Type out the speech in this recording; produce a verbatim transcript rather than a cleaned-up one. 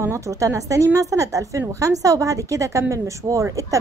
قناة روتانا سينما سنة ألفين وخمسة، وبعد كده كمل مشوار التمثيل.